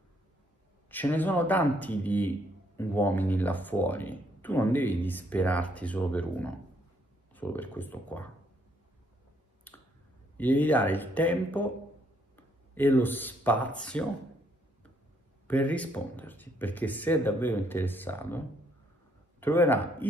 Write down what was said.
Ce ne sono tanti di uomini là fuori, tu non devi disperarti solo per uno, solo per questo qua. Gli devi dare il tempo e lo spazio per risponderti, perché se è davvero interessato troverà.